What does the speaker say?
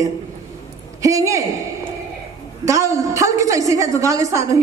Henge, gal thal kichoi se het chu gal isat u hi.